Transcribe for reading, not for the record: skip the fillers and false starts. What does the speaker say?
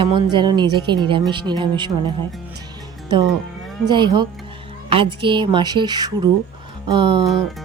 কেমন যেন নিজেকে নিরামিষ নিরামিষ মনে হয়। তো যাই হোক, আজকে মাসের শুরু।